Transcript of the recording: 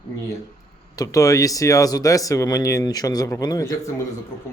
Ні. Тобто, якщо я з Одеси, ви мені нічого не запропонуєте? Як це ми не запропонуємо?